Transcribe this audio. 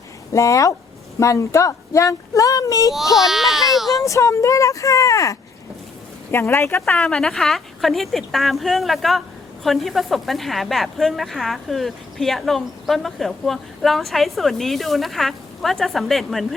แล้วมันก็ยังเริ่มมีผลมาให้พึ่งชมด้วยแล้วค่ะ อย่างไรก็ตามอะนะคะ คนที่ติดตามพึ่งแล้วก็คนที่ประสบปัญหาแบบพึ่งนะคะ คือเพี้ยลงต้นมะเขือพวง ลองใช้สูตรนี้ดูนะคะ ว่าจะสำเร็จเหมือน